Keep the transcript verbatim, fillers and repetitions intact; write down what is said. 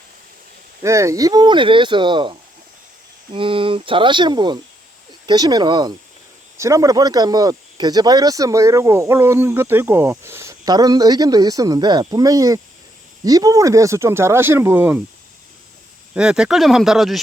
예, 이 부분에 대해서 음, 잘 아시는 분 계시면은, 지난번에 보니까 뭐 개제 바이러스 뭐 이러고 올라온 것도 있고 다른 의견도 있었는데, 분명히 이 부분에 대해서 좀 잘 아시는 분, 예, 댓글 좀 한번 달아주시고.